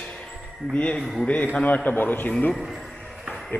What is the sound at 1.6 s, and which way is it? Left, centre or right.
Speech, left.